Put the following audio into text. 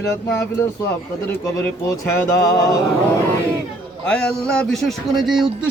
মিলাদ মাহফিলের সওয়াব তাদের কবরে পৌঁছায় দাও। আয় আল্লাহ, বিশেষ করে যে উদ্দেশ্য।